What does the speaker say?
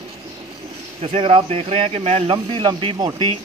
जैसे अगर आप देख रहे हैं कि मैं लंबी लंबी मोटी।